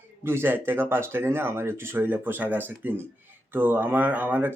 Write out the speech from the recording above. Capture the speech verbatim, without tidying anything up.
দুই চার টাকা পাঁচ টাকা নিয়ে আমার একটু শরীরে পোশাক আছে কিনি। তো আমার আমার।